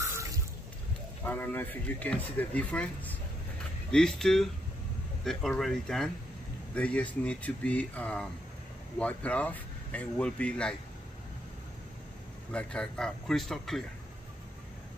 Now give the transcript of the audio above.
I don't know if you can see the difference. These two, they're already done. They just need to be wiped off and will be like a crystal clear.